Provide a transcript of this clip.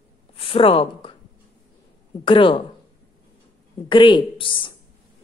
Frog, gr, grapes.